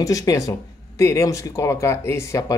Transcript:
Muitos pensam, teremos que colocar esse aparelho.